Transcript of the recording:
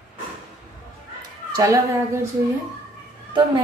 ચાલો હવે આગળ જોઈએ તો.